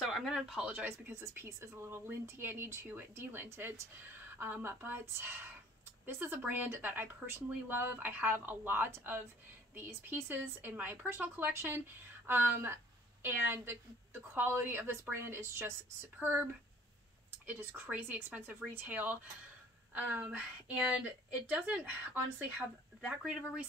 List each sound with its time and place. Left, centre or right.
0.0 s a sound: centre
0.8 s speech: right
16.2 s speech: right
17.5 s speech: right